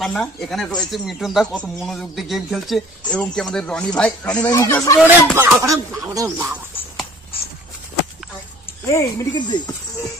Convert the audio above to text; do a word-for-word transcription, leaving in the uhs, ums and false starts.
না, এখানে রয়েছে মিঠুন দা, কত মনোযোগ দিয়ে গেম খেলছে, এবং কি আমাদের রনি ভাই, রনি ভাই মুখে। এই মেডিকেল দে।